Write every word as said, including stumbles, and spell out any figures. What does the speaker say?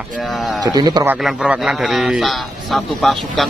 Ya. Jadi ini perwakilan-perwakilan Ya, dari sa- satu pasukan.